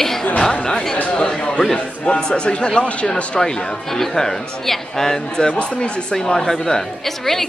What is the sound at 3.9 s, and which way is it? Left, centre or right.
Speech, centre.